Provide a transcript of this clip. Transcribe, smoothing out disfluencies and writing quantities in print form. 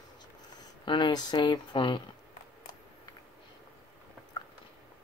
On a save point.